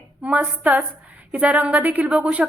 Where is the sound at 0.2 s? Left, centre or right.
Centre.